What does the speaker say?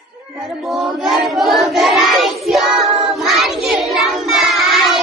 ગરબો ગરબો ગરાય. માર્ગી.